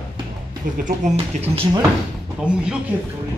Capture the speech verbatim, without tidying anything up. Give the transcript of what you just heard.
그러니까 조금 이렇게 중심을 너무 이렇게 해서 돌리는.